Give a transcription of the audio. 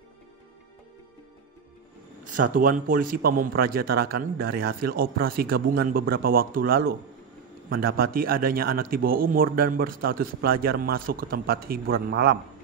Satuan Polisi Pamong Praja Tarakan dari hasil operasi gabungan beberapa waktu lalu mendapati adanya anak di bawah umur dan berstatus pelajar masuk ke tempat hiburan malam.